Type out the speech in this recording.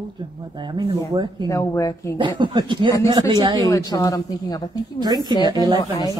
Children, were they? I mean, they were working. They were working. And this particular child I'm thinking of, I think he was drinking at 11 or